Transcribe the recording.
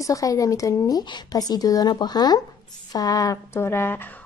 خریده می‌تونی. پس این دو دانه با هم فرق داره.